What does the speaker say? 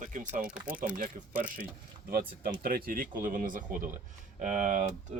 Таким самим капотом, як і в перший 23 рік, коли вони заходили.